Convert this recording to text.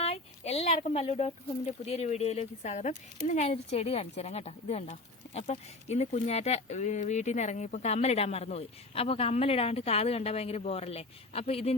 Hi, എല്ലാവർക്കും mallu.comന്റെ പുതിയൊരു വീഡിയോയിലേക്ക് സ്വാഗതം. ഇന്ന് ഞാനൊരു ചെടി കാണിച്ചു തരാം കേട്ടോ. ഇത് കണ്ടോ? അപ്പോൾ ഇന്ന് കുഞ്ഞാറ്റ വീട്ടിൽ നിന്ന് ഇറങ്ങിയപ്പോൾ കമ്മലിടാൻ മറന്നുപോയി. അപ്പോൾ കമ്മലിടാണ്ട് കാത് കണ്ടാൽ ഭയങ്കര ബോറല്ലേ. അപ്പോൾ ഇതിന്റെ